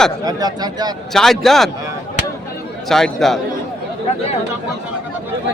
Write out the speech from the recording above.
চার দাঁত, চার দাঁত।